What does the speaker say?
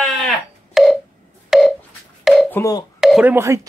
これも入っ